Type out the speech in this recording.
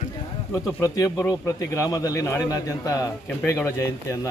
ಇವತ್ತು ಪ್ರತಿಯೊಬ್ಬರು ಪ್ರತಿ ಗ್ರಾಮದಲ್ಲಿ ನಾಡಿನಾದ್ಯಂತ ಕೆಂಪೇಗೌಡ ಜಯಂತಿಯನ್ನು.